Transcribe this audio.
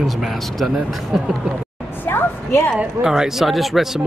Mask, doesn't it? Yeah. All right, so I just read some